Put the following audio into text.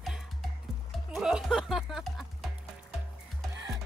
뭐야?